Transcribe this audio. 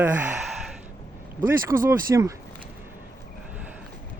Близько зовсім.